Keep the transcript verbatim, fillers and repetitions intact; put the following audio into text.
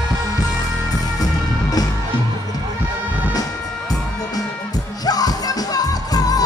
Shut the fuck up!